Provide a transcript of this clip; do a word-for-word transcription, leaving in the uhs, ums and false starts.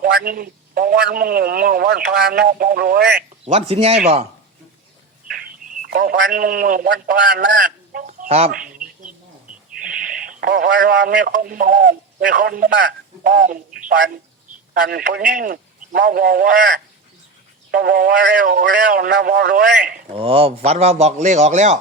วันวันมึงมือวันพานะบ่รวย วันศีลใหญ่บ่ พอฝันมึงมือวันพานะ ครับ พอฝันว่ามีคนมามีคนมาห้องฝันอันผู้หญิงมาบอกว่ามาบอกว่าเร็วเร็วนะบ่รวย โอ้ฝันว่าบอกเลขออกแล้ว